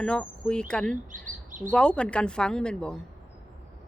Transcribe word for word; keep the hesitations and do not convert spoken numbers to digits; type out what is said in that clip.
เนาะคุยกัน เว้ากันกันฟังแม่นบ่